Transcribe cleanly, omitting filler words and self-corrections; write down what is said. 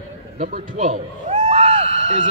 Number 12.